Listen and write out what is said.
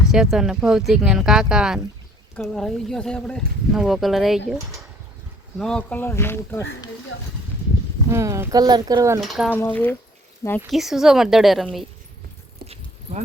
ચેતન ને ભૌતિક ને કાકા ને. કલર આવી ગયો છે આપણે. નવો કલર આવી ગયો. નવો કલર, નવું ટ્રસ. કલર કરવાનું કામ હવે. ના કિસ્સું છે અમારે દડે રમી.